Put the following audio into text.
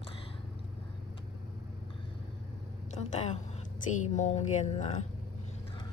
ตั้งแต่4 โมงเย็นนะ